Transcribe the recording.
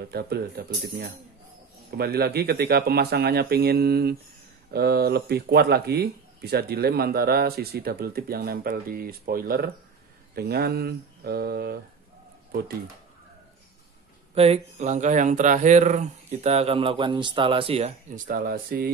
Double tipnya. Kembali lagi ketika pemasangannya pengen lebih kuat lagi, bisa dilem antara sisi double tip yang nempel di spoiler dengan body. Baik, langkah yang terakhir kita akan melakukan instalasi ya. Instalasi.